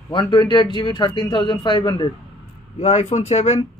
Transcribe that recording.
128 GB 13,500. Yo iPhone 7।